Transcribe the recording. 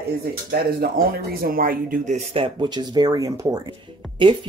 Is it. That is the only reason why you do this step, which is very important. If